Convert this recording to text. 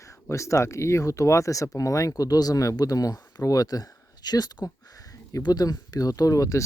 Ось так. І готуватися помаленьку до зими. Будемо проводити чистку і будемо підготовлюватись.